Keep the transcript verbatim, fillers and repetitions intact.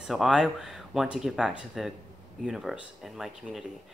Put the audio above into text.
So I want to give back to the universe and my community.